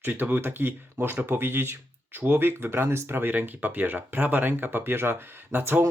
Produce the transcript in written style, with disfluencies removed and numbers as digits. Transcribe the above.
Czyli to był taki, można powiedzieć, człowiek wybrany z prawej ręki papieża. Prawa ręka papieża na całą